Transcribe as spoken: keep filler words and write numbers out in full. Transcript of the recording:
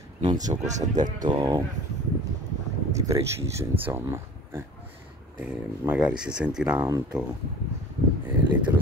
Non so cosa ha detto di preciso, insomma, eh. Eh, magari si sentirà Anto, eh, lei te lo